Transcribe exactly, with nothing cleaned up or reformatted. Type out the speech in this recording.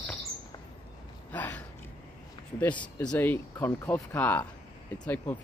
So this is a konkowka, a type of